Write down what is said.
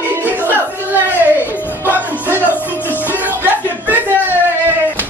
Niggas up, silly. Poppin' shit up, shoot your shit up. Let's get busy.